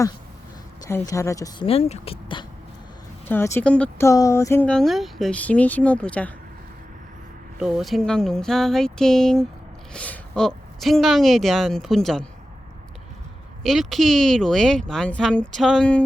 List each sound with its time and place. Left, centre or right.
0.9 s speech: centre
3.2 s speech: centre
7.6 s speech: centre
13.6 s speech: centre